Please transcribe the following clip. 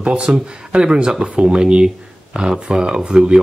Bottom, and it brings up the full menu of all the